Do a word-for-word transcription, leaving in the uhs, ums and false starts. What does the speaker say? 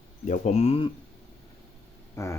เดี๋ยวผม อ่า